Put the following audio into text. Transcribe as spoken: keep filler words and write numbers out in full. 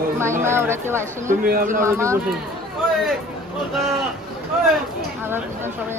মাইমা ওরা কেউ আসেনি, মামা আবার সবাই।